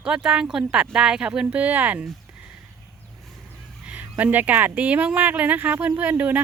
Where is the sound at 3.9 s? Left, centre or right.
Centre.